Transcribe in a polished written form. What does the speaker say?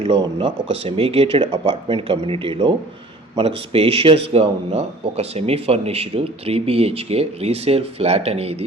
లో ఉన్న ఒక semi gated apartment కమ్యూనిటీలో మనకు స్పేషియస్గా ఉన్న ఒక semi furnished 3 BHK resale flat అనేది.